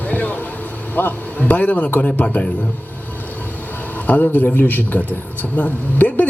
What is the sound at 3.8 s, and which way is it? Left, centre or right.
A man's voice, left.